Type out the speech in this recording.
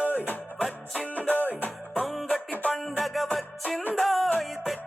వచ్చిందోయ్ పొంగటి పండగ వచ్చిందోయ్.